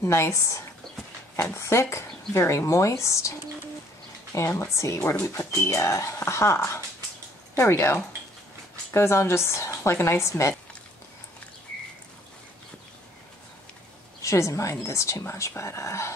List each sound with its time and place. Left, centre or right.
0.0 s a woman's voice: left
4.6 s a woman's voice: left
14.2 s a woman's voice: left